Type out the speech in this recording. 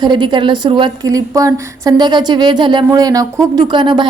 खरेदी करायला सुरुवात केली, पण संध्याकाळची वेळ झाल्यामुळे ना खूप दुकानं बाहेर.